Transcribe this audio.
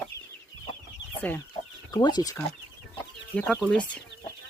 Це квочечка, яка колись.